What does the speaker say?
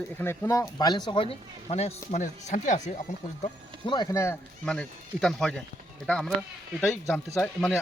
এখানে কোনো ভায়োলেন্স হয়নি, মানে শান্তি আছে এখন পর্যন্ত, কোনো এখানে মানে ইটান হয়নি। এটা আমরা এটাই জানতে চাই, মানে।